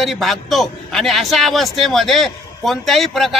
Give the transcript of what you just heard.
तरी भागतो आणि अशा अवस्थेमध्ये कोणत्याही प्रकार.